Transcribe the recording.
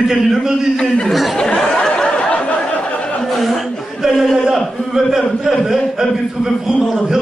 Kin je ook wel zien, zeker? Ja, ja, ja, ja. Wat dat betreft, hè, heb ik het vroeger altijd heel